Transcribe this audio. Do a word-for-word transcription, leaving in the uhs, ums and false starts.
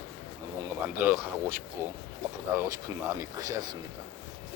뭔가 만들어 가고 싶고 앞으로 나가고 싶은 마음이 크지 않습니까?